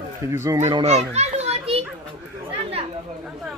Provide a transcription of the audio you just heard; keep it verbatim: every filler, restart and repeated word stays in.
Can you zoom in on that one?